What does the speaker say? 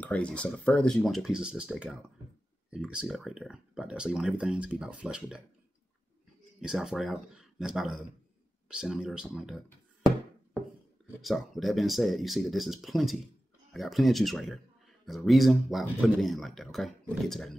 Crazy. So the furthest you want your pieces to stick out, if you can see that right there, about that. So you want everything to be about flush with that. You see how far out? That's about a centimeter or something like that. So with that being said, you see that this is plenty. I got plenty of juice right here. There's a reason why I'm putting it in like that, okay? We'll get to that in a